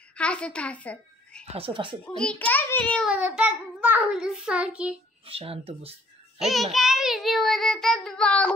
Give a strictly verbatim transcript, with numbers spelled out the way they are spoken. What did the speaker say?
हसत हसत. हसत हसत. मी काय व्हिडिओ बनवतात बाहुली सारखी. शांत बस, ऐक ना. काय व्हिडिओ बनवतात?